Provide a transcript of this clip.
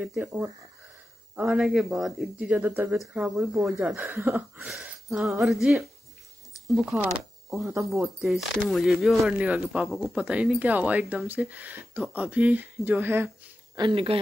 थे और आने के बाद इतनी ज़्यादा तबीयत ख़राब हुई, बहुत ज़्यादा। हाँ और जी बुखार हो रहा था बहुत तेज़ से मुझे भी और अर्निका के पापा को, पता ही नहीं क्या हुआ एकदम से। तो अभी जो है अर्निका।